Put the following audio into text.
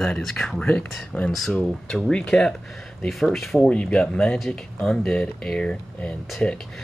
That is correct. And so to recap, the first four, you've got magic, undead, air, and tech.